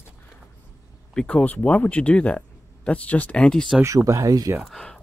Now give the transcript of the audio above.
Because why would you do that? That's just antisocial behavior.